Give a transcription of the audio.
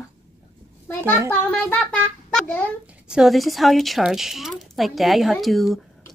My papa, my papa. So this is how you charge, like that. You have to